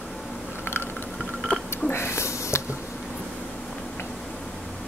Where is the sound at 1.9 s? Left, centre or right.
Left.